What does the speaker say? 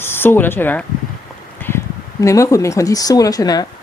สู้แล้วชนะ ในเมื่อคุณเป็นคนที่สู้แล้วชนะ